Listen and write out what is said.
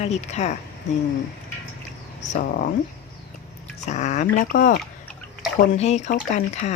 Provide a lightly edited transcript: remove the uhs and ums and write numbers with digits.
ลิตรค่ะ 1 2 3 แล้วก็ คนให้เข้ากันค่ะ